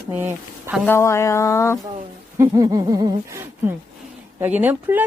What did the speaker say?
네, 반가워요. 반가워요. 여기는.